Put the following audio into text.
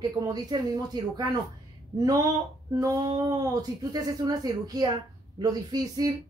Que como dice el mismo cirujano, no, si tú te haces una cirugía, lo difícil.